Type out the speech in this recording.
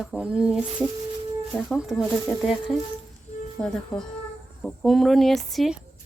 দেখো আমি নিয়ে এসেছি, দেখো তোমাদেরকে দেখাই। দেখো কুমড়ো নিয়ে এসেছি।